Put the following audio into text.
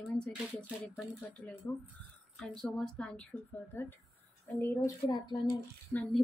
Payments అయితే చేశారు, ఇబ్బంది పెట్టలేదు. I'm so much thankful for that. And ఈరోజు కూడా అట్లానే నన్ను.